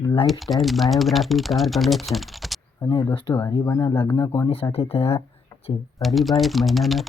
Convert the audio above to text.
Lifestyle, biography, car collection. અને દોસ્તો, હરિભાના લગ્ન કોની સાથે થયા છે? હરિભા એક મહિનાના.